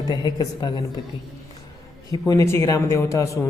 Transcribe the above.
आहे कसबा गणपती. ही पुण्याची ग्रामदेवता असून.